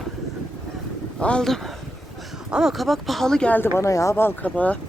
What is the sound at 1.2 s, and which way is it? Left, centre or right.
Speech, centre.